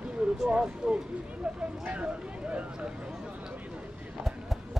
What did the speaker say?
Yürüdü, o hasta oldu.